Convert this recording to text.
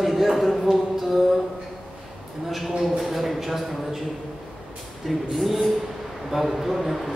Идея тръгва от една школа, в която участвам вече 3 години, Багатур, някои.